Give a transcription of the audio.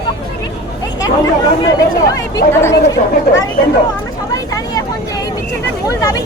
পক্ষ থেকে এই একটা মিছিল, এই বিক্ষোভ মিছিল। আর এটা তো আমরা সবাই জানি এখন যে এই মিছিলটার মূল দাবি।